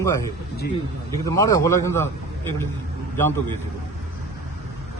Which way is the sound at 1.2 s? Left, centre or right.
Centre.